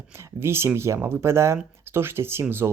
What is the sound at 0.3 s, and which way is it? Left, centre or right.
Speech, right.